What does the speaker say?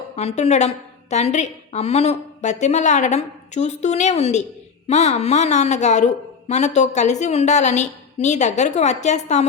అంటుండడం, తండ్రి అమ్మను బతిమలాడడం చూస్తూనే ఉంది. మా అమ్మా నాన్నగారు మనతో కలిసి ఉండాలని నీ దగ్గరకు వచ్చేస్తాము.